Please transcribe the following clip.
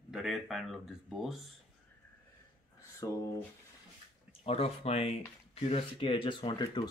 The rear panel of this Bose. So out of my curiosity, I just wanted to